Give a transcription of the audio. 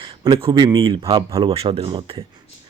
মানে খুবই মিল ভাব ভালোবাসা ওদের মধ্যে।